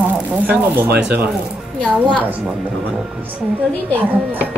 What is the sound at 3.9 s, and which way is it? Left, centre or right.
Speech, right.